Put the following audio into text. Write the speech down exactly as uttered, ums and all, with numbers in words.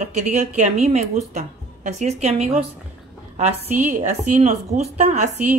Que diga que a mí me gusta. Así es que, amigos, así, así nos gusta, así.